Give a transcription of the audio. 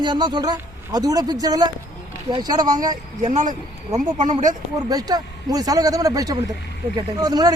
தான் சொல்கிறேன். அது கூட ஃபிக்ஸடில் ஷேடை வாங்க. என்னால் ரொம்ப பண்ண முடியாது. ஒரு பெஸ்ட்டாக உங்களுக்கு செலவுக்கு ஏற்ற மாதிரி பெஸ்ட்டாக பண்ணி தரேன். Okay, thank. அது முன்னாடி.